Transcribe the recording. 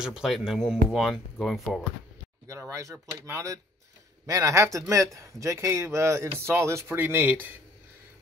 Plate, and then we'll move on going forward. We got our riser plate mounted. Man, I have to admit, JK install is pretty neat.